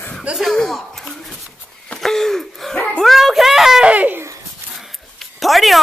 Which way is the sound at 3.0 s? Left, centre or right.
Centre.